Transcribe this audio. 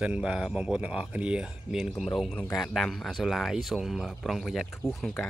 សិនបើបងប្អូនទាំងអស់គ្នាមានគម្រោងក្នុងការដាំអាសូឡាអីសូមប្រុងប្រយ័ត្នខ្ពស់ក្នុងការ។